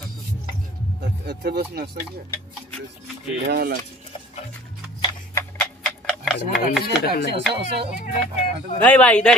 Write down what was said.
इथे बस ना सगळे. नहीं भाई, इधर.